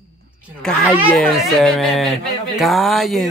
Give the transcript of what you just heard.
Cállense, me. Cállense.